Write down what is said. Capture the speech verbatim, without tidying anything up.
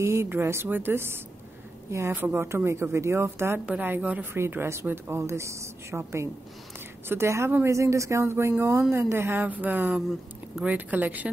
Dress with this. Yeah, I forgot to make a video of that, but I got a free dress with all this shopping. So they have amazing discounts going on, and they have um, great collection.